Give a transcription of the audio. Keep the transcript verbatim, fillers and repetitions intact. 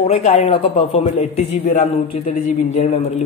കുറേ കാര്യങ്ങളൊക്കെ പെർഫോമൻസ് എട്ട് G B RAM, നൂറ്റി ഇരുപത്തെട്ട് G B internal മെമ്മറിയിൽ.